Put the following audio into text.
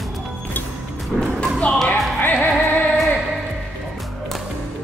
Yeah. Hey, hey, hey, hey.